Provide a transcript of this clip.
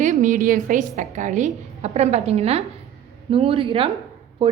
Medium size தக்காளி, அப்புறம் பார்த்திங்கன்னா 100 கிராம்.